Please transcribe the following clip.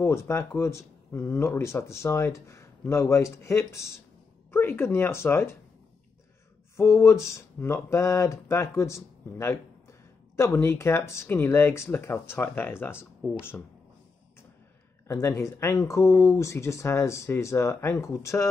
Forwards, backwards, not really side to side, no waist, hips, pretty good on the outside. Forwards, not bad. Backwards, nope. Double kneecap, skinny legs. Look how tight that is. That's awesome. And then his ankles, he just has his ankle.